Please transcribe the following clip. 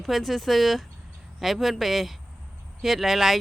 เพิ่นซื่อๆ ให้เพิ่นไปเฮ็ดหลายๆ